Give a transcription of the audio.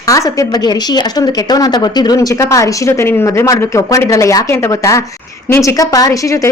ಆ ಸತ್ಯದ ಬಗ್ಗೆ ರಿಷಿ ಅಷ್ಟೊಂದು ಕೆಟ್ಟವನು ಅಂತ ಗೊತ್ತಿದ್ರು ನಿನ್ ಚಿಕ್ಕಪ್ಪ ಆ ರಿಷಿ ಜೊತೆ ನಿನ್ ಮದುವೆ ಮಾಡೋದಕ್ಕೆ ಒಪ್ಕೊಂಡಿದ್ರಲ್ಲ, ಯಾಕೆ ಅಂತ ಗೊತ್ತಾ? ನಿನ್ ಚಿಕ್ಕಪ್ಪ ರಿಷಿ ಜೊತೆ.